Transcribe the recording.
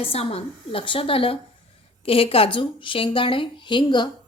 सामान लक्षात आलं की हे काजू, शेंगदाणे, हिंग.